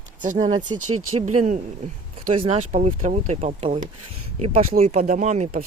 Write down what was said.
Це ж, наверное, ці, чи, блін, хтось, знаєш, палив траву, то й попалив. І пошло і по домам, і по.